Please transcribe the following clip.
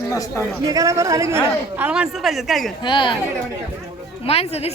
निघायला बरं झालं की आला माणसं पाहिजेत काय ग? माणसं.